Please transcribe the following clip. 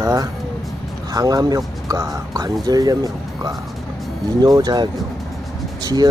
항암 효과, 관절염 효과, 이뇨작용, 지혈.